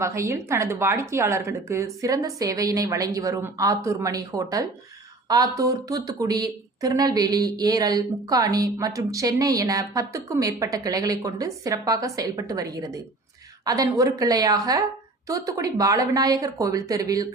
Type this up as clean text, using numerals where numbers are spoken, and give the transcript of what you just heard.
வகையில் தனது வாடிக்கையாளர்களுக்கு சிறந்த சேவையினை வழங்கி வரும் ஆத்தூர் மணி ஹோட்டல் ஆத்தூர், தூத்துக்குடி, திருநெல்வேலி, ஏரல், முக்காணி மற்றும் சென்னை என 10க்கும் மேற்பட்ட கிளைகளை கொண்டு சிறப்பாக செயல்பட்டு வருகிறது. அதன் ஒரு கிளையாக தூத்துக்குடி பாலவிநாயகர் கோவில் தெருவில்.